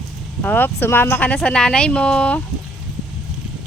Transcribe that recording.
Hop, sumama ka na sa nanay mo.